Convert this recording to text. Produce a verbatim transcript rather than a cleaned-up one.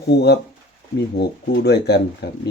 คู่ครับ มีหกคู่ด้วยกันครับ